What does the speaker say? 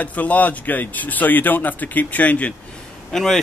For large gauge, so you don't have to keep changing. Anyway,